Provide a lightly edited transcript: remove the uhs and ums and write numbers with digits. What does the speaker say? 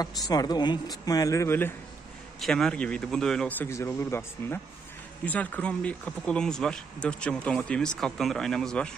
Kaktüs vardı. Onun tutma yerleri böyle kemer gibiydi. Bu da öyle olsa güzel olurdu aslında. Güzel krom bir kapı kolumuz var. 4 cam otomatiğimiz, katlanır aynamız var.